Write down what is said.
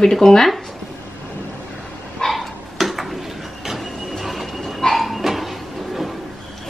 விட்டுக்கோங்க.